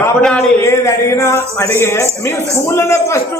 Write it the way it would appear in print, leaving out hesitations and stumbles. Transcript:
ఏది అడిగినా అడిగే. మీ స్కూల్లోనే ఫస్ట్.